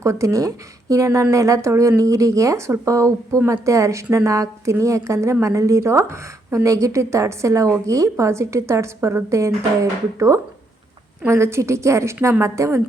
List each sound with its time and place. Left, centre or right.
0.0 s a woman's voice: right
2.0 s a woman's voice: right
8.1 s a woman's voice: right